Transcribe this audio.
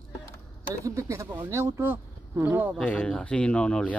Pero siempre empieza por el neutro, luego va bajando. Sí, así no.